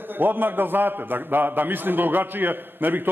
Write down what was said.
Odmah da znate, da mislim drugačije, ne bih to.